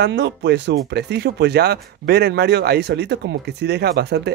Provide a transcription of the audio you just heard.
Pues su prestigio, pues ya ver el Mario ahí solito como que sí deja bastante